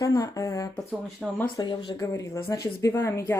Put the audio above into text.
Подсолнечного масла я уже говорила. Значит, взбиваем я.